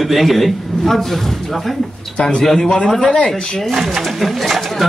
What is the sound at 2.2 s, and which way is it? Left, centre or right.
A man's voice, left.